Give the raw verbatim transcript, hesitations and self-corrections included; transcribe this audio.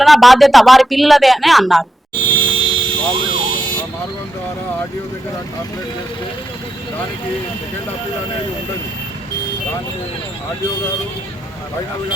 బాధ్యత వారి పిల్లలదే అని అన్నారు. వాళ్ళు ఆ మార్గం ద్వారా ఆర్డీఓ దగ్గర కంప్లైంట్ చేస్తే దానికి సెకండ్ అప్పీల్ అనేది ఉండదు. దాన్ని ఆర్డీఓ గారు ఫైనల్గా.